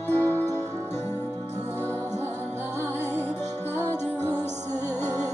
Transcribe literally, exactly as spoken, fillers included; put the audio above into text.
Think of our life, are the roses.